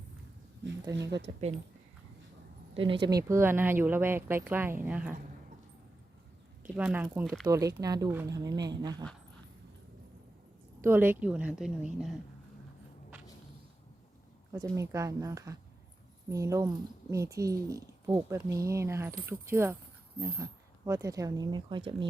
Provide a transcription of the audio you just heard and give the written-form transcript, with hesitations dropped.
ตัวนี้ก็จะเป็น ตัวนี้จะมีเพื่อนนะคะ อยู่ละแวกใกล้ๆนะคะ คิดว่านางคงจะตัวเล็กน่าดูนะคะแม่ๆนะคะ ตัวเล็กอยู่นะคะตัวหนุ่ยนะคะ ก็จะมีการนะคะ มีร่มมีที่ผูกแบบนี้นะคะ ทุกๆเชือกนะคะเพราะแถวๆนี้ไม่ค่อยจะมี